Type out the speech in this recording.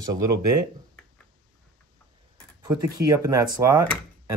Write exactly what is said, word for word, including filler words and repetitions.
Just a little bit. Put the key up in that slot.